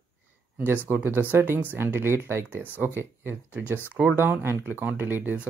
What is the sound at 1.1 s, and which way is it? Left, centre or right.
Speech, right.